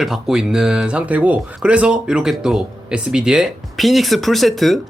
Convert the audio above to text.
받고 있는 상태고, 그래서 이렇게 또 SBD의 피닉스 풀세트.